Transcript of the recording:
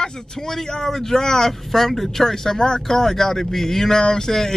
That's a 20-hour drive from Detroit, so my car gotta be, you know what I'm saying,